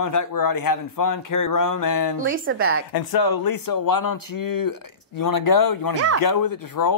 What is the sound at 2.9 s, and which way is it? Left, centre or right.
Speech, left.